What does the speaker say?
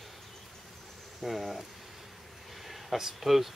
I suppose